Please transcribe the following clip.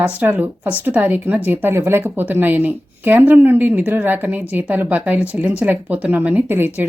రాష్ట్రాలు ఫస్ట్ తారీఖున జీతాలు ఇవ్వలేకపోతున్నాయని, కేంద్రం నుండి నిధులు రాకనే జీతాలు బకాయిలు చెల్లించలేకపోతున్నామని తెలియజేయడం.